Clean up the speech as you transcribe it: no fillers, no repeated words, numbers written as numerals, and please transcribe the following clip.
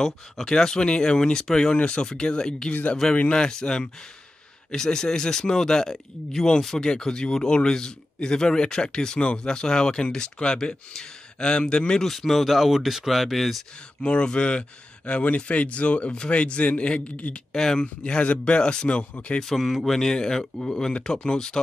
Okay, that's when you spray it on yourself, it gives you that very nice it's a smell that you won't forget, because you would always, it's a very attractive smell. That's how I can describe it. The middle smell that I would describe is more of a when it fades in, it has a better smell. Okay, from when the top notes start.